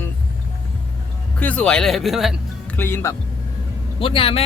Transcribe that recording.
คือสวยเลยเพื่อน clean แบบ งดงามแม่